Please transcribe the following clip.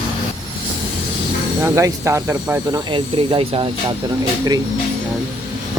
Yan guys, starter pa ito ng L3 guys ha. Starter ng L3. Yan.